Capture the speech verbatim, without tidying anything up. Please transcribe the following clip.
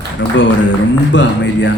ரொம்ப ஒரு ரொம்ப அமைதியான.